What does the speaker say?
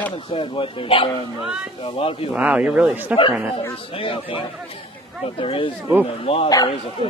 Haven't said what they're doing. A lot of people. Wow, you're really sniffing it. About that. But there is, in the law, there is a thing.